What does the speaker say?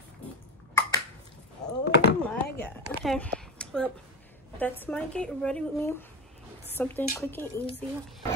Oh my god. Okay, well, that's my get ready with me. Something quick and easy.